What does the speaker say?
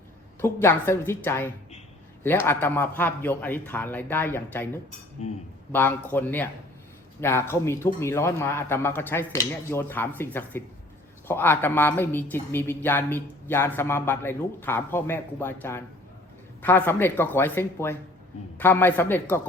ทุกอย่างสำเร็จที่ใจ แล้วอาตมาภาพโยมอธิษฐานอะไรได้อย่างใจนึก บางคนเนี่ย นะเขามีทุกข์มีร้อนมาอาตมาก็ใช้เสียงเนี่ยโยนถามสิ่งศักดิ์สิทธิ์เพราะอาตมาไม่มีจิตมีวิญญาณมีญาณสมาบัติอะไรรู้ถามพ่อแม่ครูบาอาจารย์ ถ้าสำเร็จก็ขอให้เซ้งป่วย ถ้าไม่สำเร็จก็